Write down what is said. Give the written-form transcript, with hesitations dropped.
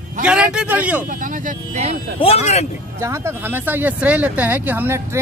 Guarantee दलियो, बताना चाहिए train full guarantee. जहाँ तक हमेशा ये श्रेय लेते हैं कि हमने ट्रेन।